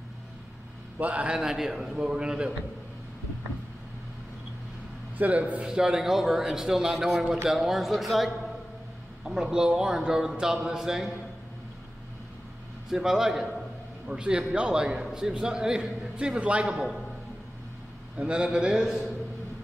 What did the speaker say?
But I had an idea. This is what we're gonna do. Instead of starting over and still not knowing what that orange looks like, I'm gonna blow orange over the top of this thing. See if I like it, or see if y'all like it. See if it's likable. And then if it is,